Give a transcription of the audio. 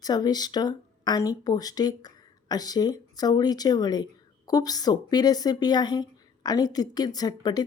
चविष्ट आणि पौष्टिक असे चवळीचे वडे. खूप सोपी रेसिपी आहे आणि तितकीच झटपटीत.